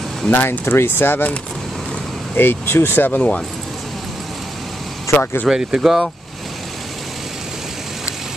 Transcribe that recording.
937-8271. Truck is ready to go.